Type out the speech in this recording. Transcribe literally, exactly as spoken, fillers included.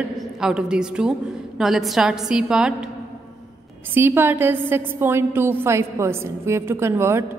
out of these two. Now let's start C part. C part is six point two five percent. We have to convert.